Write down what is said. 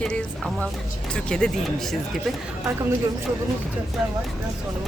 Ama Türkiye'de değilmişiz gibi. Arkamda görmüş olduğumuz uçaklar var. Biraz sonra.